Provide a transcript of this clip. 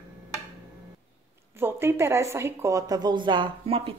Vou temperar essa ricota, vou usar uma